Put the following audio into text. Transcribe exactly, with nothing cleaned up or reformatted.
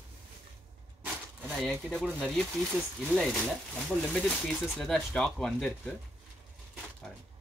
ஏன்னா என்கிட்ட கூட நிறைய பீசஸ் இல்லை இதில். ரொம்ப லிமிட்டட் பீசஸில் தான் ஸ்டாக் வந்திருக்கு. பாருங்க.